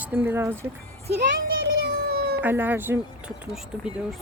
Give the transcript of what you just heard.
Birazcık. Tren geliyor. Alerjim tutmuştu biliyorsunuz.